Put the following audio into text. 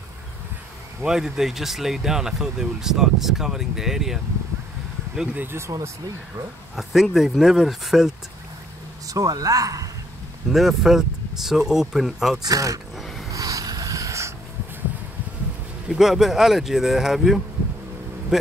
Why did they just lay down? I thought they will start discovering the area. Look, they just want to sleep, bro. I think they've never felt so alive. Never felt so open outside. You got a bit of allergy there, have you?